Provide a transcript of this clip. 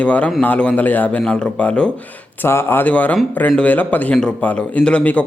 శనివారం 454 రూపాయలు, ఆదివారం 2015 రూపాయలు. ఇందులో మీకు.